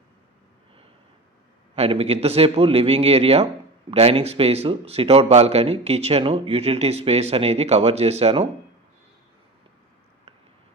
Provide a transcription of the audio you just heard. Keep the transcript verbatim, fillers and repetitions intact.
And మీకు ఇంతసేపు living area, dining space, sitout balcony, kitchen, utility space అనేది cover చేశాను.